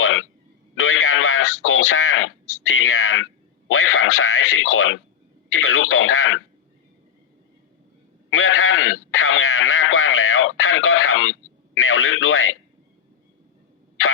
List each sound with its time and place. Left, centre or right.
0.0 s a sound: left
0.8 s speech: left
8.3 s radio: left